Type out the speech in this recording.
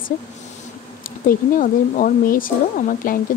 তো এখানে ওর মেয়ে ছিল, আমার ক্লায়েন্টের।